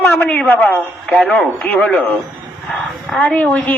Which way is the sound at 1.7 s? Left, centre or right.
Left.